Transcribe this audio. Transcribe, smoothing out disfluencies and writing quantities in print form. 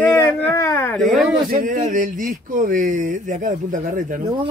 Raro. Qué gran cocinera del disco de acá de Punta Carretas, ¿no?